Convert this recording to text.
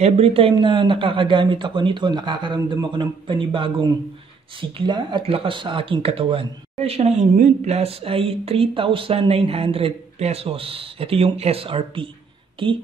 Every time na nakakagamit ako nito, nakakaramdam ako ng panibagong sigla at lakas sa aking katawan. Presyo ng Immune Plus ay 3,900 pesos. Ito yung SRP. Okay?